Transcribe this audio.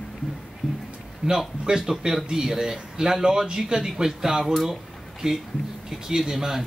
No, questo per dire la logica di quel tavolo che chiede.